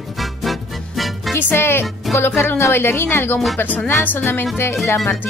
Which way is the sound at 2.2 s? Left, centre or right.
Left.